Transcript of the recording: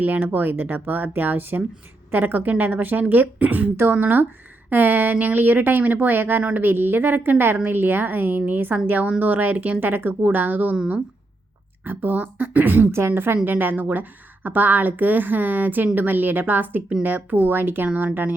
പോയത് കേട്ടോ. അപ്പോൾ അത്യാവശ്യം തിരക്കൊക്കെ ഉണ്ടായിരുന്നു. പക്ഷേ എനിക്ക് തോന്നണു ഞങ്ങൾ ഈ ഒരു ടൈമിന് പോയ കാരണം കൊണ്ട് വലിയ തിരക്കുണ്ടായിരുന്നില്ല. ഇനി സന്ധ്യാവും തോറായിരിക്കും തിരക്ക് കൂടാന്ന് തോന്നുന്നു. അപ്പോൾ ചേട്ടന്റെ ഫ്രണ്ട് ഉണ്ടായിരുന്നു കൂടെ. അപ്പോൾ ആൾക്ക് ചെണ്ടുമല്ലിയുടെ പ്ലാസ്റ്റിക്കിന്റെ പൂവ് അടിക്കണമെന്ന് പറഞ്ഞിട്ടാണ്.